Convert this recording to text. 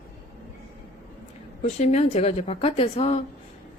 보시면 제가 이제 바깥에서